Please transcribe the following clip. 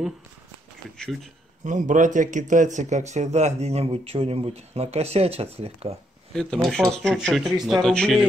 Чуть-чуть. Ну, братья китайцы, как всегда, где-нибудь что-нибудь накосячат слегка. Это мы сейчас чуть-чуть наточили.